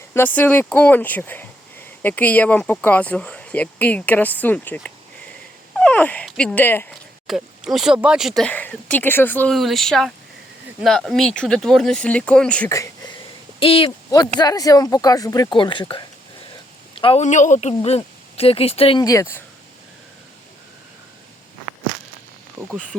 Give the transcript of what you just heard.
На силикончик, який я вам показував. Який красунчик. О, піде. Ось, бачите, тільки що словив леща на мій чудотворний силікончик. І от зараз я вам покажу прикольчик. А у нього тут, блин, це якийсь трендець. Фокусу.